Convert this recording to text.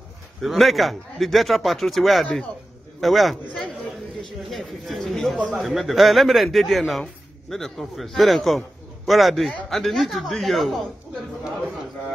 Neka, the Delta Patrol team, where are they? Where? Let me then dey there now. Make them come first. Let them come. Where are they? And they need to be here.